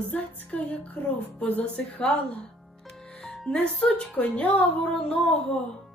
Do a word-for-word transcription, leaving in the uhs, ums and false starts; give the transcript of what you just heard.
Козацька я кров позасихала, несуть коня вороного.